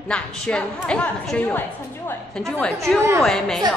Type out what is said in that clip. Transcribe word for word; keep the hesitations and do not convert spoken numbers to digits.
乃轩，哎，乃轩有，陈君伟，陈君伟，君伟没有。